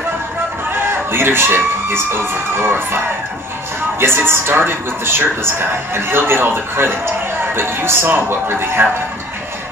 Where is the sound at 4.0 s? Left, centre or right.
Right.